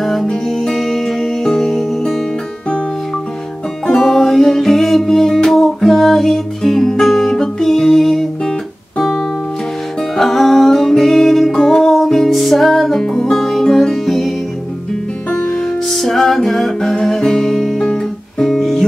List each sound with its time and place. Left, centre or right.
0.0 s music: centre
3.8 s music: centre
15.3 s music: centre
15.9 s music: centre